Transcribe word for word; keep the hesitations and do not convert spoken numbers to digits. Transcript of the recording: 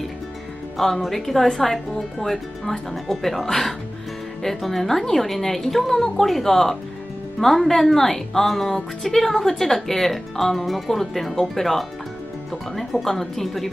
あの歴代最高を超えましたね、オペラ。えっとね、何よりね、色の残りがまんべんない。あの唇の縁だけあの残るっていうのがオペラとかね、他のティントリッ